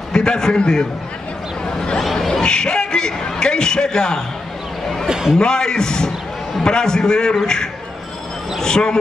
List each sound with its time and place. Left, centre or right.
0.1 s a man's voice: centre
5.0 s a man's voice: centre
5.4 s speech: centre